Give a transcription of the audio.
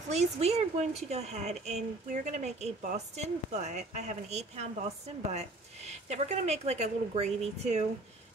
Please, we are going to go ahead and we're going to make a Boston butt. I have an 8-pound Boston butt that we're going to make like a little gravy to.